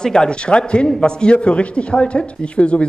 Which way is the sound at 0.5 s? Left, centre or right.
Left.